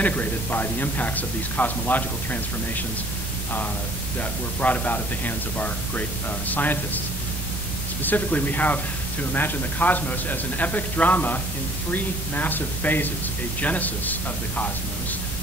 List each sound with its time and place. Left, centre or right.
0.0 s a man's voice: left
4.2 s a man's voice: left
8.0 s a man's voice: left